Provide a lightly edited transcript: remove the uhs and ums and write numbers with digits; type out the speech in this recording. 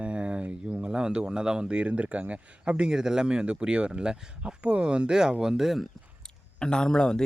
இவங்கெல்லாம் வந்து ஒன்றா தான் வந்து இருந்திருக்காங்க அப்படிங்கிறது எல்லாமே வந்து புரிய வரும்ல. அப்போது வந்து அவள் வந்து நார்மலாக வந்து.